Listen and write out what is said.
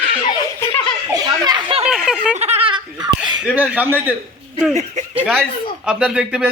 এবার সামনে গাইস, আপনারা দেখতে।